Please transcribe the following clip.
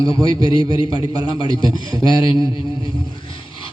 அங்கே போய் பெரிய பெரிய படிப்பெல்லாம் படிப்பேன். வேற என்ன?